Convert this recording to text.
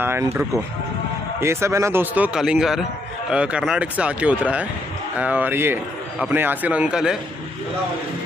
And रुको, ये सब है ना दोस्तों कलिंगर कर्नाटक से आके उतरा है। और ये अपने यासिन अंकल है।